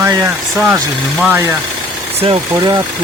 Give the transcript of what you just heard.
Сажі немає, все в порядку.